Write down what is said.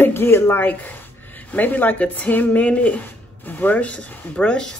Get like maybe like a 10-minute brush.